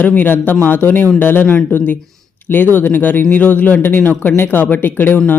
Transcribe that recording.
మీరంతా మాతోనే ఉండాలని అంటుంది. లేదు వదిన గారు, ఇన్ని రోజులు అంటే నేను ఒక్కడనే కాబట్టి ఇక్కడే ఉన్నాను.